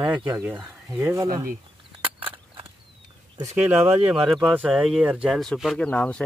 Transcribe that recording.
है क्या गया ये वाला। हाँ जी। इसके अलावा जी हमारे पास है ये अर्जाइल सुपर के नाम से।